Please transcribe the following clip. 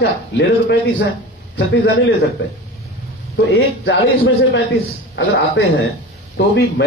लेने तो 35 है, 36,000 नहीं ले सकते। तो एक 40 में से 35 अगर आते हैं तो भी।